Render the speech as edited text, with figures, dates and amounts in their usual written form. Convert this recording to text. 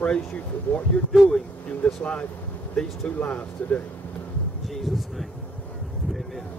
Praise you for what you're doing in this life, these two lives today. In Jesus' name, amen.